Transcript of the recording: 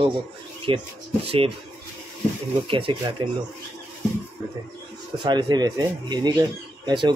लोगों को कि सेब इनको कैसे खिलाते हैं हम लोग। तो सारे सेब ऐसे हैं, ये नहीं कि ऐसे।